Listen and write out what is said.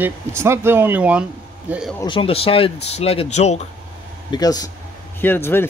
It's not the only one. Also on the side it's like a joke, because here it's very